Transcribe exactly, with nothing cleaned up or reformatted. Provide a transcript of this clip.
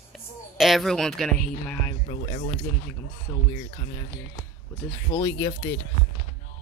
Everyone's gonna hate my hive, bro. Everyone's gonna think I'm so weird coming up here with this fully gifted.